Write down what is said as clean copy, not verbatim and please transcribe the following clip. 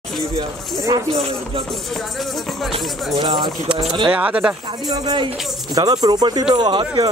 घोड़ा आ चुका है। अरे हाथ हटा। शादी हो गई। दादा प्रॉपर्टी पे वो हाथ क्या।